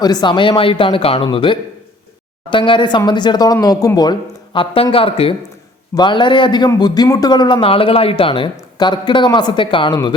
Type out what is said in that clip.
ഒരു സമയമായിട്ടാണ് കാണുന്നത്. അത്തങ്കാരെ സംബന്ധിച്ചിടത്തോളം നോക്കുമ്പോൾ അത്തങ്കാർക്ക് വളരെയധികം ബുദ്ധിമുട്ടുകളുള്ള നാളുകളായിട്ടാണ് കർക്കിടക മാസത്തെ കാണുന്നത്.